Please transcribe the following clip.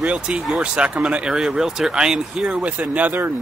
Realty, your Sacramento area realtor. I am here with another